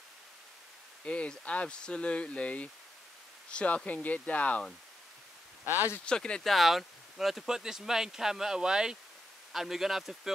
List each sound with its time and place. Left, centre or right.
1.0 s speech: centre
6.0 s speech: centre
6.5 s speech: centre